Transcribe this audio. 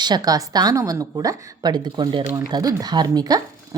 ಸ್ಥಾನವನ್ನು ಕೂಡ ಪಡೆದುಕೊಂಡಿರುವಂಥದ್ದು ಧಾರ್ಮಿಕ.